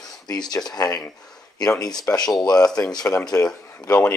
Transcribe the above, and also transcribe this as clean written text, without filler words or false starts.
These just hang. You don't need special things for them to go.